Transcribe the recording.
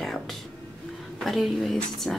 Out. But anyways, it's not.